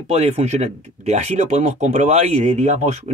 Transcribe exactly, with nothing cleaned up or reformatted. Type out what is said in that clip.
De funcionar, de así lo podemos comprobar y de, digamos,